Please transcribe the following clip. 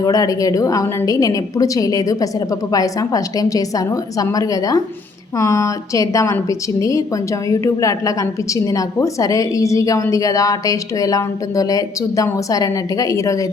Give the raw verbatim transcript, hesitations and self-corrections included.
కూడా అడిగాడు. అవునండి, నేను ఎప్పుడు చేయలేదు పెసరపప్పు పాయసం, ఫస్ట్ టైం చేశాను. సమ్మర్ కదా, చేద్దాం అనిపించింది. కొంచెం యూట్యూబ్లో అట్లా కనిపించింది నాకు. సరే ఈజీగా ఉంది కదా, టేస్ట్ ఎలా ఉంటుందోలే చూద్దాం ఒకసారి అన్నట్టుగా ఈరోజు అయితే.